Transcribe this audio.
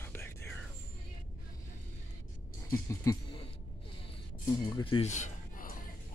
Back there. Look at these.